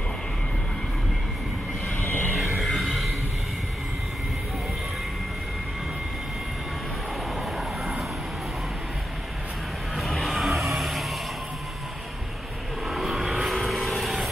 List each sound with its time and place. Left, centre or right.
2.0 s vehicle: left
2.3 s music: centre
7.5 s vehicle: centre
9.9 s vehicle: centre
12.9 s vehicle: centre